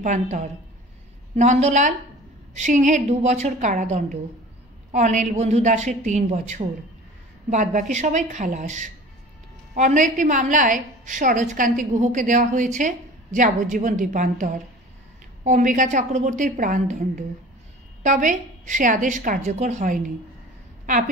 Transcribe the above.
দ্বীপান্তর। নন্দলাল সিংহের 2 বছর কারাদণ্ড, অনিল বন্ধু দাসের 3 বছর, বাদবাকি সবাই খালাস। অন্য একটি মামলায় সরোজকান্তি গুহকে দেওয়া হয়েছে যাবজ্জীবন দ্বীপান্তর, অম্বিকা চক্রবর্তীর প্রাণদণ্ড। তবে সে আদেশ কার্যকর হয়নি।